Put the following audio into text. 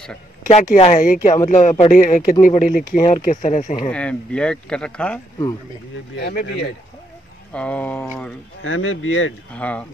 क्या किया है ये, क्या मतलब पढ़ी, कितनी पढ़ी लिखी हैं और किस तरह से हैं? बीएड कर रखा है और MA BEd। हाँ।